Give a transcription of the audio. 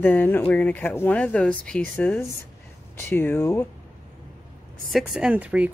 Then we're going to cut one of those pieces to 6 3/4.